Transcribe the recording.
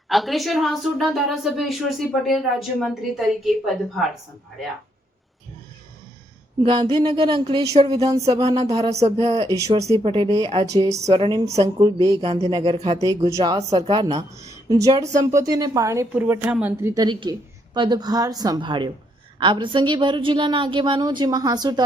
અંકલેશ્વર હાંસોટના ધારાસભ્ય ઈશ્વરસિંહ પટેલ રાજ્યમંત્રી તરીકે પદભાર સંભાળ્યા. ગાંધીનગર અંકલેશ્વર વિધાનસભાના ધારાસભ્ય ઈશ્વરસિંહ પટેલે આજે સ્વર્ણિમ સંકુલ 2, ગાંધીનગર ખાતે ગુજરાત સરકારના જળ સંપત્તિ અને પાણી પુરવઠા મંત્રી તરીકે પદભાર સંભાળ્યો. આ પ્રસંગે ભરૂચ જિલ્લાના આગેવાનો, જેમાં હાંસોટ.